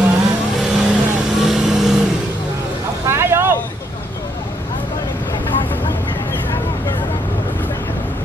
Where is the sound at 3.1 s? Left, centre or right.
Right.